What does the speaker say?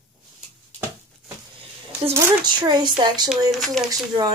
This wasn't traced, actually. This was actually drawn.